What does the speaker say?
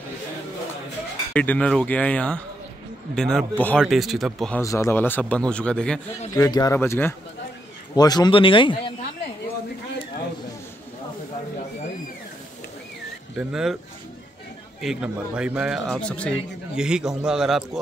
Dinner हो गया है यहाँ। डिनर बहुत टेस्टी था, बहुत ज़्यादा वाला। सब बंद हो चुका है देखें, क्योंकि 11 बज गए। वॉशरूम तो नहीं गई? डिनर एक नंबर भाई। मैं आप सबसे यही कहूँगा, अगर आपको